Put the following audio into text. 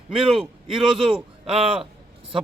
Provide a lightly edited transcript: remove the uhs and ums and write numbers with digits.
మీరు ఈరోజు.